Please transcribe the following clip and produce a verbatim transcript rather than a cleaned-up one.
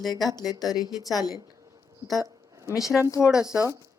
घातले तरीही चालेल. तर मिश्रण थोडंसं.